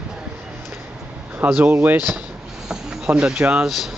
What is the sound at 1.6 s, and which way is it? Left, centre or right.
Speech, right.